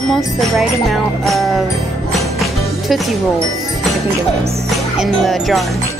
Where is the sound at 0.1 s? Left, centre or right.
Centre.